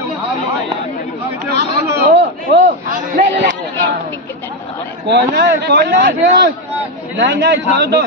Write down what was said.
ओ ले ले। Corner corner, नहीं नहीं, छोड़ दो।